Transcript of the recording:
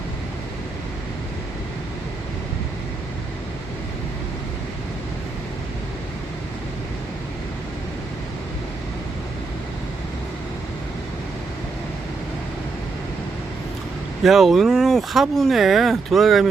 야, 오늘은 화분에 돌아다니면서.